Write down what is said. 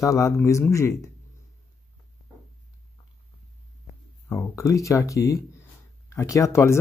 Tá lá do mesmo jeito. Ó, clique aqui, aqui é atualização.